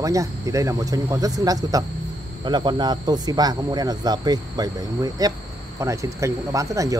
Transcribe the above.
Bác nhá. Thì đây là một trong những con rất xứng đáng sưu tập. Đó là con Toshiba có model là RP770F. Con này trên kênh cũng đã bán rất là nhiều.